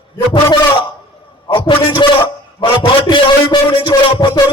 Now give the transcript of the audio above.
ఎప్పుడు కూడా అప్పటి నుంచి కూడా మన పార్టీ ఆవిర్భావం నుంచి కూడా 19.